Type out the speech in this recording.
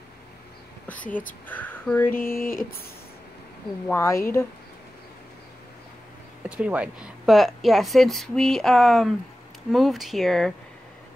See, it's wide. It's pretty wide. But yeah, since we moved here,